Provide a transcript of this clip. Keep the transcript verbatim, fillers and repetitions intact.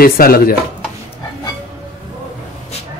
ऐसा लग जाए।